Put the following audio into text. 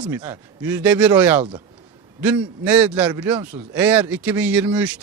Mıyız? %1 oy aldı. Dün ne dediler biliyor musunuz? Eğer 2023'te